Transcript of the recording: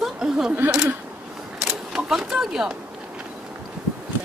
아, 깜짝이야.